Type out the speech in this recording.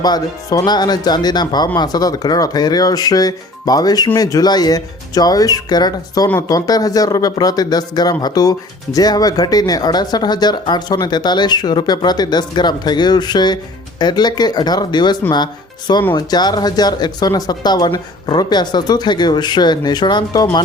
બાદ સોના અને ચાંદીના ભાવમાં સતત ઘટાડો થઈ રહ્યો છે. 22મી જુલાઈએ 24 કેરેટ સોનું 73,000 રૂપિયા પ્રતિ 10 ગ્રામ હતું, જે હવે ઘટીને 68,843 રૂપિયા પ્રતિ 10 ગ્રામ થઈ ગયું છે. એટલે કે 18 દિવસમાં સોનું 4157 રૂપિયા સસ્તું થઈ ગયું છે. નિષ્ણાંતો માને.